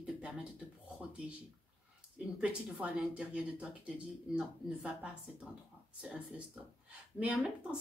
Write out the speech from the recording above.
Te permet de te protéger. Une petite voix à l'intérieur de toi qui te dit non, ne va pas à cet endroit, c'est un feu stop. Mais en même temps,